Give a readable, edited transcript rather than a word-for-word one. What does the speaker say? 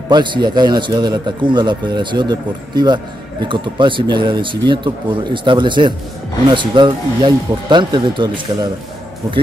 Cotopaxi, acá en la ciudad de Latacunga, la Federación Deportiva de Cotopaxi, mi agradecimiento por establecer una ciudad ya importante dentro de la escalada, porque